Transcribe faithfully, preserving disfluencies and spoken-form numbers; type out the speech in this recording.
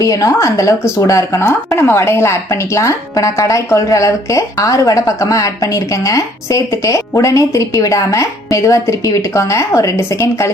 புரியணும், அந்த அளவுக்கு சூடா இருக்கணும். இப்போ நம்ம வடைகளை ஆட் பண்ணிக்கலாம். இப்போ நான் கடாய் கொள்ற அளவுக்கு ஆறு வடை பக்கமா ஆட் பண்ணிருக்கேங்க. சேர்த்துட்டு உடனே திருப்பி விடாம மெதுவா திருப்பி விட்டுக்கோங்க. ஒரு ரெண்டு செகண்ட் கழிச்சு.